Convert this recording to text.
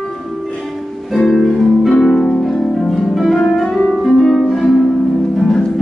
(no speech)